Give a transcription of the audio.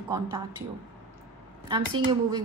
Contact you. I'm seeing you moving.